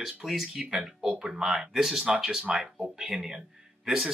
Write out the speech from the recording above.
Please keep an open mind. This is not just my opinion. This is